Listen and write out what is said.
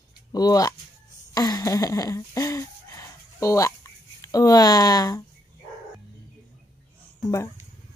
Wa. Wa. Wa. Ba.